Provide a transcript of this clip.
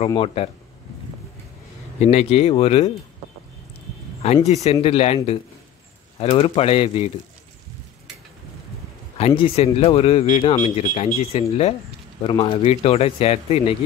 Promoter. இன்றைக்கி ஒரு 5 send land, அதில் ஒரு பழைய வீடு, 5 சென்டில் ஒரு வீடும் அமைஞ்சிருக்கு. 5 சென்டில் ஒரு வீட்டோட சேர்த்து இன்றைக்கி.